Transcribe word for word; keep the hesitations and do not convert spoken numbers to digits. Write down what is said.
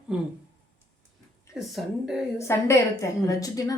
ಹ್ಞೂ, Sunday. Sunday ಇರುತ್ತೆ, ರಜದ ದಿನ.